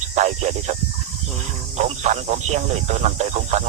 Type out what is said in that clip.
ตายเสียที่ครับ ผมฝันผมเสี่ยงเลขตัวนั้นไปผมฝัน